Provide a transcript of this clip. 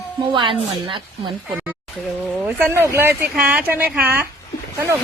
เมื่อวานเหมือนนะเหมือนฝน โอ้ยสนุกเลยสิคะใช่ไหมคะ สนุก